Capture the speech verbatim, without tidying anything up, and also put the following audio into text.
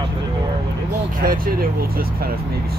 It won't catch it, it will just kind of maybe.